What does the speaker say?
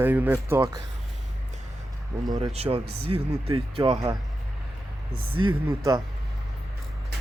Нею не так. Воно рычаг зігнутий, тяга зігнута.